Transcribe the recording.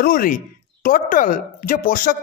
જરૂરી ટોટલ જે પોષક.